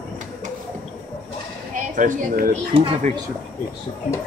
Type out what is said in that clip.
Christian, proof of execution.